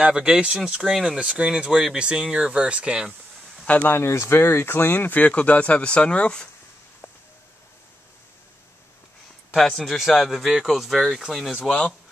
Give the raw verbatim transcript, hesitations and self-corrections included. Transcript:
Navigation screen, and the screen is where you'll be seeing your reverse cam. Headliner is very clean. Vehicle does have a sunroof. Passenger side of the vehicle is very clean as well.